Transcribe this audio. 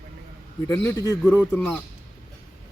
వీటన్నిటికీ గురవుతున్న.